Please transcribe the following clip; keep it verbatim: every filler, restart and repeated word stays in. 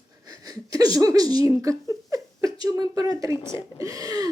Та що ж жінка? Причому імператриця.